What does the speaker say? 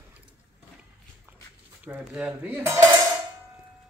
Grabs out of here.